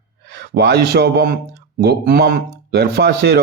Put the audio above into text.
വായുശോഭം, ഗുഗ്മം, ഗർഭാശയ.